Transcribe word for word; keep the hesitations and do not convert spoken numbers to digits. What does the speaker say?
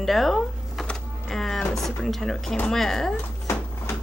And the Super Nintendo it came with.